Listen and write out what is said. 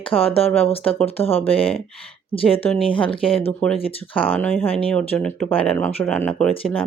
খাওয়া দাওয়ার ব্যবস্থা করতে হবে। যেহেতু নিহালকে দুপুরে কিছু খাওয়ানোই হয়নি, ওর জন্য একটু পায়রার মাংস রান্না করেছিলাম।